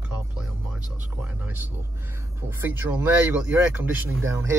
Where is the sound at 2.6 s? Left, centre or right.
Centre.